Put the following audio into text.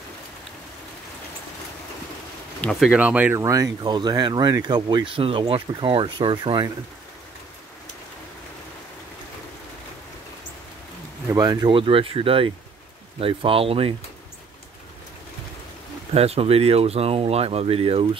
I figured I made it rain because it hadn't rained a couple weeks. As soon as I washed my car, it starts raining. Everybody enjoyed the rest of your day. They follow me. Pass my videos on, like my videos.